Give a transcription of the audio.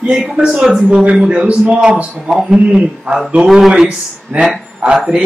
E aí começou a desenvolver modelos novos, como A1, A2, né, A3.